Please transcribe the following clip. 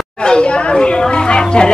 Jare.